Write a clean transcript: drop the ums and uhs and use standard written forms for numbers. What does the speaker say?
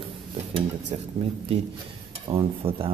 Befindet sich die Mitte und von